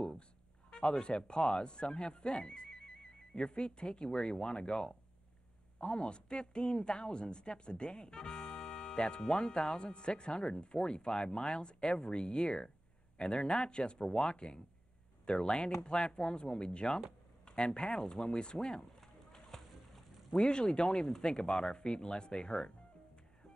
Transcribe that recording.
Hooves. Others have paws, some have fins. Your feet take you where you want to go. Almost 15,000 steps a day. That's 1,645 miles every year. And they're not just for walking. They're landing platforms when we jump and paddles when we swim. We usually don't even think about our feet unless they hurt.